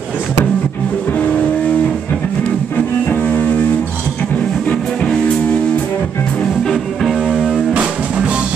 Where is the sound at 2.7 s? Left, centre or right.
Left.